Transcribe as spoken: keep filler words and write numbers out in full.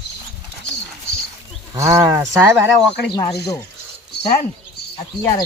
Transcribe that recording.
હા સાહેબ, અરે ઓકડી જ મારી દો છે ને, આ તૈયાર.